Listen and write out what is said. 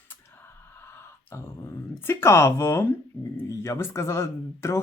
Цікаво, я би сказала, трохи.